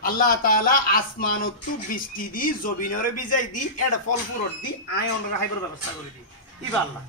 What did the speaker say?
আল্লাহ তাআলা আসমানত্তু বৃষ্টি দি, জবিনরে ভিজাই দি, এডে ফল ফুরট দি, আঁই অনরে হাইবার ব্যবস্থা গরি দি। ইবা আল্লাহ।